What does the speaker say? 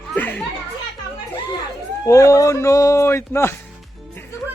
Oh no, इतना।